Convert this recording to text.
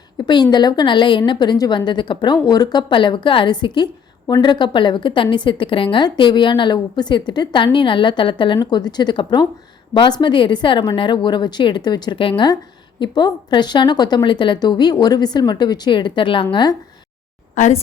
இப்போ இந்த அளவுக்கு நல்லா எண்ணெய் பிரிஞ்சு வந்ததுக்கப்புறம் 1 கப் அளவுக்கு அரிசிக்கு 1.5 கப் அளவுக்கு தண்ணி சேர்த்துக்கிறேங்க. தேவையான அளவு உப்பு சேர்த்துட்டு தண்ணி நல்லா தள தளன்னு கொதிச்சதுக்கப்புறம் பாஸ்மதி அரிசி அரை மணி நேரம் ஊற வச்சு எடுத்து வச்சுருக்கேங்க. இப்போது ஃப்ரெஷ்ஷான கொத்தமல்லி தழை தூவி ஒரு விசில் மட்டும் வச்சு எடுத்துடலாங்க. அரிசி.